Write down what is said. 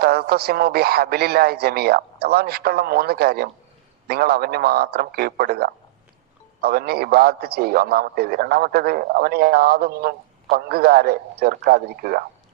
തഅ്തസിമു ബിഹബ്ലില്ലാഹി ജമിയ. അള്ളാഹുവിന് ഇഷ്ടമുള്ള മൂന്ന് കാര്യം: നിങ്ങൾ അവന് മാത്രം കീഴ്പ്പെടുക, അവന് ഇബാദത്ത് ചെയ്യുക ഒന്നാമത്തേത്. രണ്ടാമത്തേത് അവന് യാതൊന്നും പങ്കുകാരെ ചേർക്കാതിരിക്കുക.